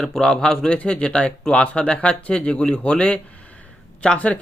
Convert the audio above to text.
পূর্বাভাস রয়েছে, যেটা একটু আশা দেখাচ্ছে, যেগুলি হলে চাষের।